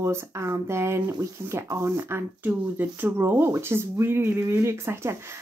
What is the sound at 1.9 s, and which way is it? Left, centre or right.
Speech, right.